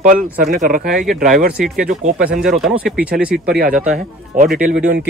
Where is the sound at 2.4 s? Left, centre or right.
Centre.